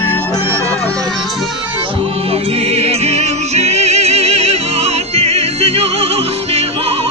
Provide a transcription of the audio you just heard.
Чорні жила пісню співає.